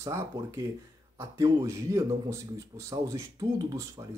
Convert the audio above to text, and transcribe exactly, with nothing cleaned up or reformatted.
Porque a teologia não conseguiu expulsar, os estudos dos fariseus.